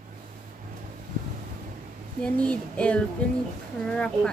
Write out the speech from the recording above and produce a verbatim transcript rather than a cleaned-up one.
You need help. You need proper.